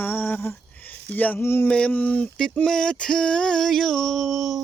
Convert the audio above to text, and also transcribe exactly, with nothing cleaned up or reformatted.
ยังเมมติดมือถืออยู่